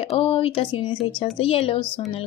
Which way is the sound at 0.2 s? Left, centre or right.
Left.